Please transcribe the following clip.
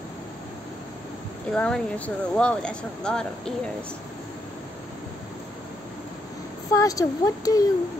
11 years old. Whoa, that's a lot of years. Faster, what do you